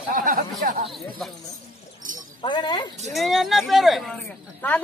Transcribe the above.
மகனே, நீ என்ன பேரு? நான்.